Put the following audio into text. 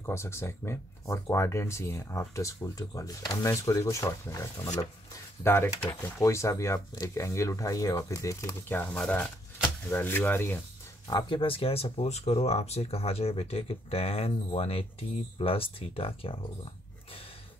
Cosec सेक में, और quadrants ही हैं after school to college. अब मैं इसको देखो शॉर्ट में करता हूँ, मतलब डायरेक्ट करते हैं, कोई सा भी आप एक एंगल उठाइए और फिर देखिए कि क्या हमारा वैल्यू आ रही है। आपके पास क्या है, सपोज करो आपसे कहा जाए बेटे कि tan 180 plus theta क्या होगा।